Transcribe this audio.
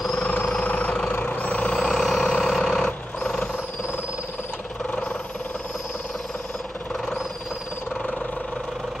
(no speech)